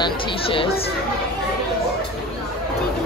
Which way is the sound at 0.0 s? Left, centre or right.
Centre.